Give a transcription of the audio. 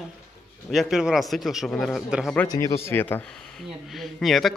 Я первый раз встретил, что в Драгобрате нету света. Нет, не, это.